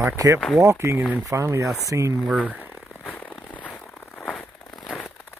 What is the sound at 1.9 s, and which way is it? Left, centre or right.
Speech, right.